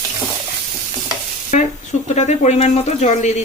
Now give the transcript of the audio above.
শুক্তোটাতে পরিমাণ মতো জল দিয়ে দিচ্ছি।